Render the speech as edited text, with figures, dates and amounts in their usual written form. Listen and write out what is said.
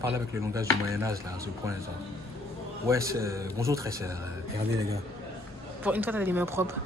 Parler avec le langage du Moyen-Âge, là, à ce point, genre. Wesh, bonjour très cher. Regardez les gars. Pour une fois, t'as les mains propres.